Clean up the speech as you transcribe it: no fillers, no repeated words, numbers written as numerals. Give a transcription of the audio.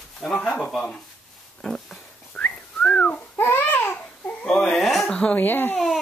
I don't have a bum. Oh yeah? Oh yeah.